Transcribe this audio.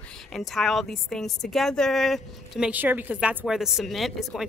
and tie all these things together to make sure, because that's where the cement is going.